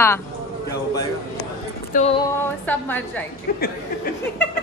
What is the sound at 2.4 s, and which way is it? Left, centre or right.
Speech, centre.